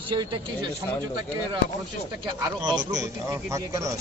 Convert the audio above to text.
বিষয়টা কি সমঝোতাকে প্রচেষ্টাকে আরো অগ্রগতির দিকে নিয়ে গেল?